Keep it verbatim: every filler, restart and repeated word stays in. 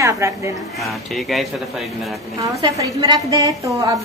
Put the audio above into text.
आप रख देना। हाँ ठीक है, इसे तो फ्रिज में रख दें। हाँ, उसे फ्रिज में रख दें। तो अब।